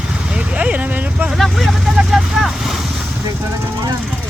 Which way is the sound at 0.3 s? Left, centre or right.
Centre.